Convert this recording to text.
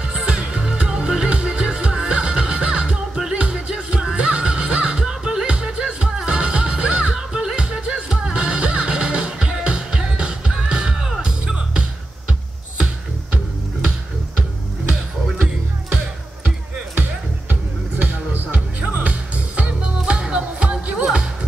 Don't believe me, just watch. Don't believe me, just watch. Don't believe me, just watch. Don't believe me, just watch. Hey, hey, hey, oh! Come on. Let me tell y'all a little something. Come on.